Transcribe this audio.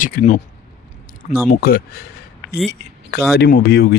നമുക്ക് ഈ കാര്യം ഉപയോഗിച്ച്.